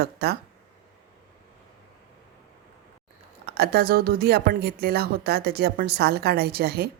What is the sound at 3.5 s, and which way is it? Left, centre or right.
A woman's voice, right.